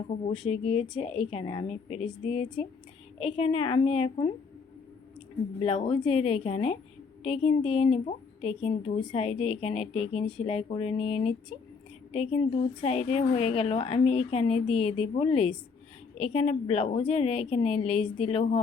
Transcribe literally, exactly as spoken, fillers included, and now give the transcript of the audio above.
দেখো বসে গিয়েছে, এখানে আমি প্রেস দিয়েছি। এখানে আমি এখন ব্লাউজের এখানে টেকিন দিয়ে নেব। টেকিন দু সাইডে এখানে টেকিন সেলাই করে নিয়ে নিচ্ছি। টেকিন দু সাইডে হয়ে গেল। আমি এখানে দিয়ে দেব লেস। এখানে ব্লাউজের এখানে লেস দিলেও হবে।